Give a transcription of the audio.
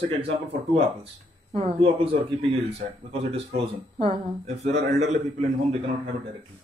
Take example for two apples. Two apples are keeping it inside because it is frozen. If there are elderly people in home, they cannot have it directly.